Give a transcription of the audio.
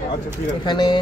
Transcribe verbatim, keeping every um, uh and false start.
এখানে।